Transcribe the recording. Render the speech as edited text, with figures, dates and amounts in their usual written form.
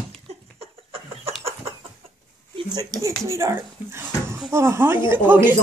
It's okay, sweetheart. Uh-huh, you can poke it.